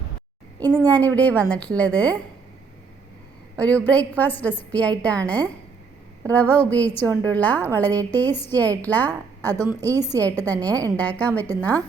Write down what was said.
ഇന്ന് ഞാനിവിടെ വന്നിട്ടുള്ളത് ഒരു ബ്രേക്ക്ഫാസ്റ്റ് റെസിപ്പി ആയിട്ടാണ്. റവ ഉപയോഗിച്ചുകൊണ്ടുള്ള വളരെ ടേസ്റ്റി ആയിട്ടുള്ള, അതും ഈസി ആയിട്ട് തന്നെ ഉണ്ടാക്കാൻ പറ്റുന്ന.